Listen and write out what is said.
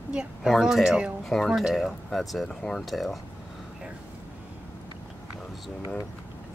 Yeah. Horntail. Horntail. That's it. Horntail. Here. I'll zoom out.